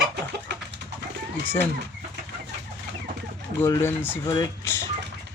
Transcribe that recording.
দেখছেন, গোল্ডেন সিফারেট।